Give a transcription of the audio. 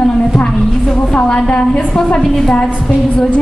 Meu nome é Thaís, eu vou falar da responsabilidade do supervisor de